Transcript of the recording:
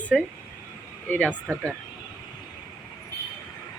এই রাস্তাটা।